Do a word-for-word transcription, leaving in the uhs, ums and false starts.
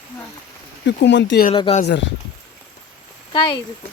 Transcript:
पिकू म्हणते ह्याला गाजर. काय आहे पिकू?